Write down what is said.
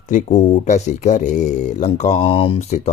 త్రికూటశిఖరే లంకాం.